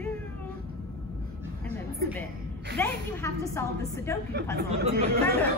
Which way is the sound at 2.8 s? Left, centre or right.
Centre.